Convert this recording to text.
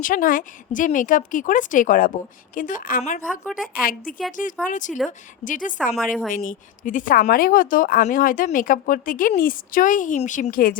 হয় যে মেকআপ কী করে স্টে করাবো। কিন্তু আমার ভাগ্যটা একদিকে অ্যাটলিস্ট ভালো ছিল, যেটা সামারে হয়নি। যদি সামারে হতো, আমি হয়তো মেকআপ করতে গিয়ে নিশ্চয়ই হিমশিম খেয়ে।